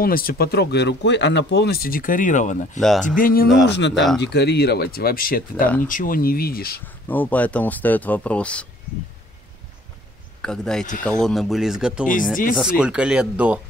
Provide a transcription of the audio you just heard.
Полностью потрогай рукой, она полностью декорирована. Да, тебе не нужно там декорировать вообще, ты там ничего не видишь. Ну, поэтому встает вопрос, когда эти колонны были изготовлены, за сколько лет до.